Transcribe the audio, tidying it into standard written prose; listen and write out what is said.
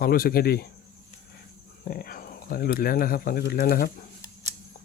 ความรู้สึกให้ดี นี่ฝั่งนี้หลุดแล้วนะครับฝั่งนี้หลุดแล้วนะครับ